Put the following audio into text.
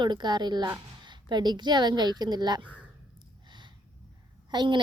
കൊടുക്കാറില്ല. പെഡിഗ്രി അവൻ കഴിക്കുന്നില്ല. ഇങ്ങനെ.